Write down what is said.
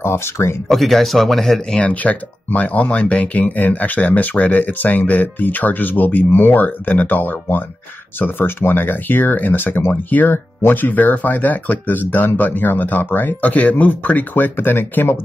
Off screen. Okay guys, so I went ahead and checked my online banking, and actually I misread it. It's saying that the charges will be more than $1.01. So the first one I got here and the second one here. Once you verify that, click this done button here on the top right. Okay, it moved pretty quick, but then it came up with